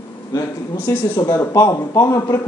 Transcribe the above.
Né? Não sei se vocês souberam o Palm. O Palm é o precursor.